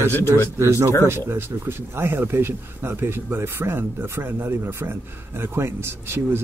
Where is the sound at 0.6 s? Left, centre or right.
Right.